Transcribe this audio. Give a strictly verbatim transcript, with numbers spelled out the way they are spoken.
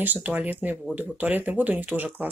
Туалетные воды. Вот туалетные воды у них тоже классные.